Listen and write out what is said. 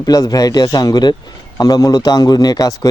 Plus variety আছে আঙ্গুরের। আমরা মূলত আঙ্গুর নিয়ে কাজ করি।